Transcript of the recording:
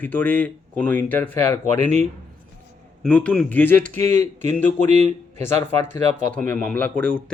ভিতরে কোনো ইন্টারফেয়ার করেনি। নতুন গেজেটকে কেন্দ্র করে ফ্রেশার প্রার্থীরা প্রথমে মামলা করে উঠতে।